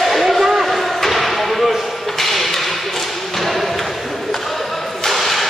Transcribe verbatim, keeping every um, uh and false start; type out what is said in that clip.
Allez, Jacques.